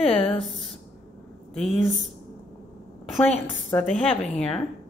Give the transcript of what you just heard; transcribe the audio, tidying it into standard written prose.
These plants that they have in here.